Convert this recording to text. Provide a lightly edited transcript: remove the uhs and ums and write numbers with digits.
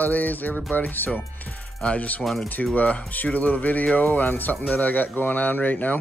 Holidays, everybody. So I just wanted to shoot a little video on something that I got going on right now.